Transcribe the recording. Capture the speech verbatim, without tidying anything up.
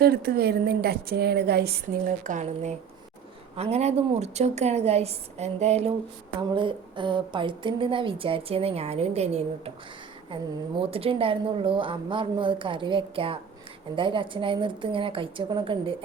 എടുത്ത് വരുന്ന എന്റെ അച്ഛനെയാണ് ഗൈസ് നിങ്ങൾ കാണുന്നത്. അങ്ങനെ അത് മുറിച്ച് നോക്കുകയാണ് ഗൈസ്. എന്തായാലും നമ്മൾ പഴുത്തുണ്ടെന്നാണ് വിചാരിച്ചത്, ഞാനും എന്റെ അനിയനും കേട്ടോ. മൂത്തിട്ടുണ്ടായിരുന്നുള്ളൂ. അമ്മ പറഞ്ഞു അത് കറി വെക്കാം. എന്തായാലും അച്ഛനായി നിർത്തി ഇങ്ങനെ കഴിച്ചു നോക്കണൊക്കെ ഉണ്ട്.